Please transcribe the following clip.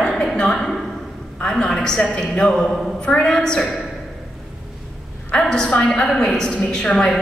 McNaughton, I'm not accepting no for an answer. I'll just find other ways to make sure my